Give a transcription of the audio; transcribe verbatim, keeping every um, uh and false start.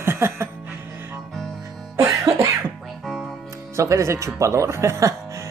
¿So que eres el chupador?